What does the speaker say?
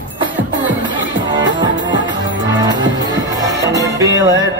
Can you feel it?